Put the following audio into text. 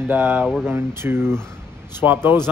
And we're going to swap those